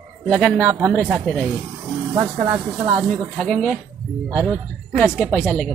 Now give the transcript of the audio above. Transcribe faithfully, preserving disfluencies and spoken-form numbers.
लगन में आप हमरे साथे रहिए। फर्स्ट क्लास के साला आदमी को ठगेंगे और रोज कस के पैसा लेके।